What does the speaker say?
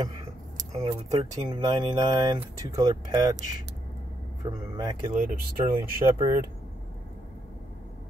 Number 13 of 99, two-color patch from Immaculate of Sterling Shepard.